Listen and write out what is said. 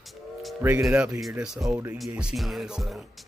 Rigging it up here just to hold the EAC in. So.